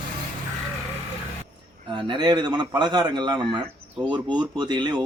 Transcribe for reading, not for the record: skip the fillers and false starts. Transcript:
நிறைய விதமான பலகாரங்கள்லாம் நம்ம ஒவ்வொரு ஊர் பகுதிகளையும்.